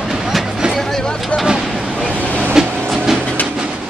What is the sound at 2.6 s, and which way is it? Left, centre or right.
Train, centre.